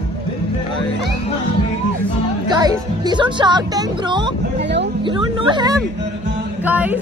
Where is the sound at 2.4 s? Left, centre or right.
Centre.